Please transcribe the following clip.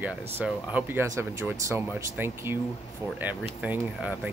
Guys, so I hope you guys have enjoyed so much. Thank you for everything. Thank